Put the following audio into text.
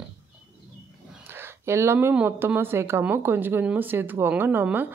எல்லாமே மொத்தமாக சேர்க்காம கொஞ்சம் கொஞ்சமாக சேர்த்துக்கோங்க. நம்ம.